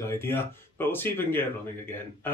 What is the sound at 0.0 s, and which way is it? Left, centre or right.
Speech, centre.